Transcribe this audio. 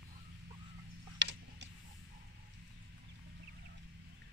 (no speech)